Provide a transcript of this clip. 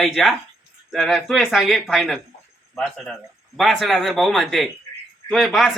गायच्या. तर तो सांग एक फायनल. 62,000. 62,000 भाऊ म्हणते तो. 62.